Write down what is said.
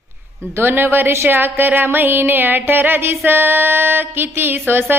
2 वर्ष 11 महिने 18 दिस किती सोस.